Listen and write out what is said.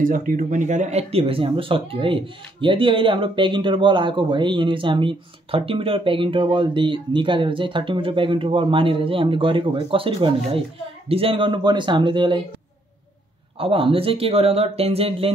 Of T2 पनि निकाल्यौँ। यति भएपछि हाम्रो सकियो है। यदि अहिले हाम्रो प्याक इन्टरभल आएको भए यहाँनिर चाहिँ हामी 30 metre pack interval निकालेर चाहिँ 30 metre pack interval मानेर चाहिँ हामीले गरेको भए कसरी गर्ने त है? डिजाइन गर्नुपर्ने छ हामीले त यसलाई। अब हामीले चाहिँ के गर्यौँ त, टेन्जेन्ट लेन्थ।